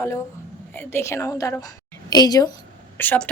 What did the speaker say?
চলো দেখে নাও, দাঁড়াও। এই যে সব।